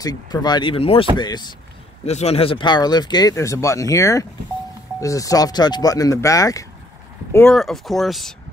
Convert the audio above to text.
To provide even more space. This one has a power lift gate. There's a button here. There's a soft touch button in the back. Or, of course,